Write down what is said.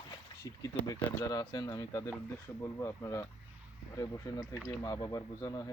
শিক্ষিত বেকার যারা আছেন, আমি তাদের উদ্দেশ্যে বলবো, আপনারা ঘরে বসে না থেকে মা বাবার বোঝা না হয়ে।